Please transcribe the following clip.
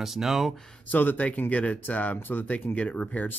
Us know so that they can get it repaired.